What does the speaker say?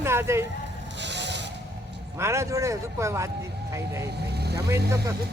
ના જઈ? મારા જોડે હજુ કોઈ વાતચીત થઈ નહીં થઈ. જમીન તો કશું.